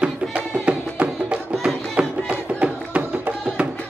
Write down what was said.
(no speech)